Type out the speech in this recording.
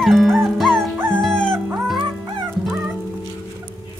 (no speech)